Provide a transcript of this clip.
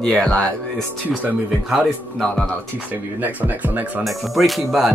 Yeah, like, it's too slow moving. How this? No, too slow moving. Next one, next one, next one, next one. Breaking Bad.